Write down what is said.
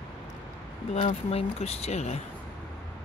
Byłam w moim kościele.